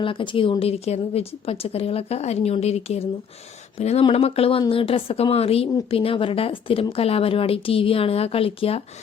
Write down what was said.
ചെയ്തുകൊണ്ടിരിക്കുകയായിരുന്നു. പച്ചക്കറികളൊക്കെ അരിഞ്ഞുകൊണ്ടിരിക്കുകയായിരുന്നു. പിന്നെ നമ്മുടെ മക്കൾ വന്ന് ഡ്രസ്സൊക്കെ മാറി. പിന്നെ അവരുടെ സ്ഥിരം കലാപരിപാടി TV കാണുക, കളിക്കുക.